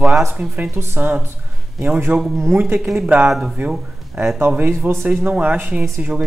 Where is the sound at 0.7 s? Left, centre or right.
Right.